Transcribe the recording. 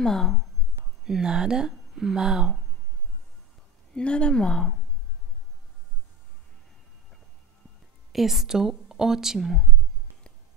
Mal. Nada mal. Nada mal. Estou ótimo.